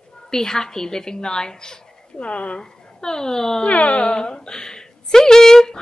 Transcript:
Be happy living life. Aww. Aww. See you!